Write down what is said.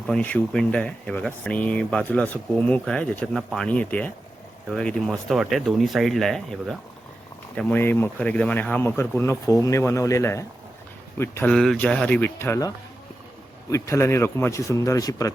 पण शिवपिंड आहे हे बघा. आणि बाजूला असं गोमुख आहे ज्याच्यातनं पाणी येते आहे. हे बघा किती मस्त वाटते, दोन्ही साईडला आहे हे बघा. त्यामुळे मखर एकदम, आणि हा मखर पूर्ण फोमने बनवलेला आहे. विठ्ठल जय हरी विठ्ठल, विठ्ठल आणि रखुमाची सुंदर अशी.